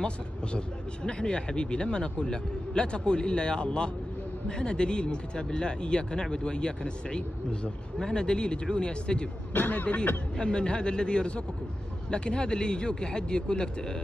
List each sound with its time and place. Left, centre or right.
1.0 s speech: left
9.5 s speech: left
10.3 s speech: left